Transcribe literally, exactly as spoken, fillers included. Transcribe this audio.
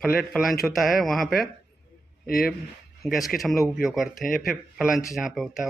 Flat flange होता है वहाँ पे ये गैस्केट हम लोग उपयोग करते हैं, F F flange जहाँ पे होता है।